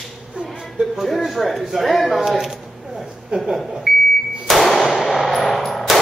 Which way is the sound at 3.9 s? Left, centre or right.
Centre.